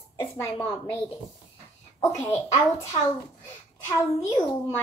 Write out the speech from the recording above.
It's my mom made it. Okay, I will tell you my.